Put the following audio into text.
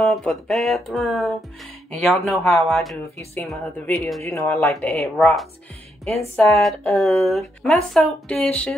For the bathroom. And y'all know how I do. If you see my other videos, you know I like to add rocks inside of my soap dishes.